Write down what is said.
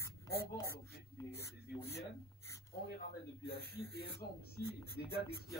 On vend donc les éoliennes, on les ramène depuis la Chine et elles ont aussi des dates d'expiration.